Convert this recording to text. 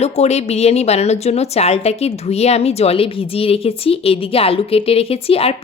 করে বিরিয়ানি বানানোর জন্য চালটাকে ধুয়ে আমি জলে ভিজিয়ে রেখেছি, এদিকে আলু কেটে রেখেছি আর।